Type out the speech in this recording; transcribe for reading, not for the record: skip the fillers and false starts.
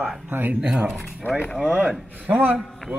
I know. Right on. Come on.